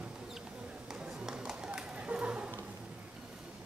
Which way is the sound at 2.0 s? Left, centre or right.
Right.